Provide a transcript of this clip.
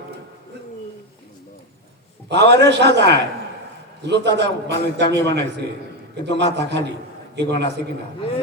বাবারে সাজায়, জুতাটা বানাইতে আমি বানাইছি, কিন্তু মাথা খালি। এগুলো আছে কিনা?